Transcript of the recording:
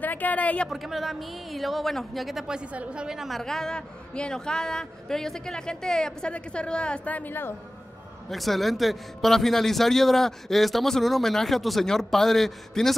Tenía que dar a ella, ¿por qué me lo da a mí? Y luego, bueno, ya que te puedo decir, salgo bien amargada, bien enojada, pero yo sé que la gente, a pesar de que soy ruda, está de mi lado. Excelente. Para finalizar, Hiedra, estamos en un homenaje a tu señor padre. ¿Tienes